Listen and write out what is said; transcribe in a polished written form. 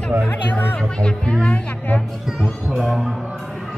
ហើយជាមួយกับមកពីបុណ្យសពុតឆ្លង។